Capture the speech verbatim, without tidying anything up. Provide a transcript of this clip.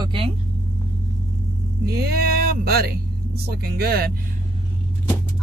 Cooking. Yeah, buddy. It's looking good.